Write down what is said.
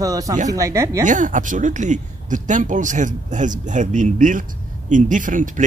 Something like that, yeah? Yeah, absolutely. The temples have been built in different places.